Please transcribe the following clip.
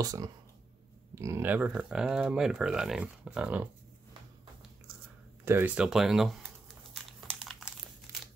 Wilson. Never heard. I might have heard that name. I don't know. Doubt he's still playing though.